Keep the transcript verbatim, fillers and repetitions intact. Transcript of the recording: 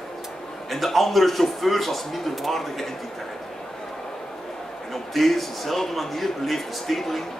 En de andere chauffeurs als minderwaardige entiteiten. En op dezezelfde manier beleeft de stedeling.